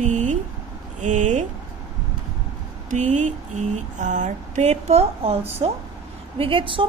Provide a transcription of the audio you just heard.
P-A-P-E-R, paper also. We get so